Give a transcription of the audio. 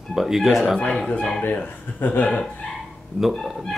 But eagles are Yeah, flying eagles down there. No.